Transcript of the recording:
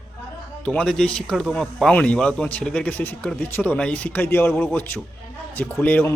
তোমাদের যেই শিক্ষাটা তোমরা পাওনি, বা তোমার ছেলেদেরকে সেই শিক্ষাটা দিচ্ছ তো, না এই শিক্ষাই দিয়ে আবার বড় করছো যে খুলে এরকম?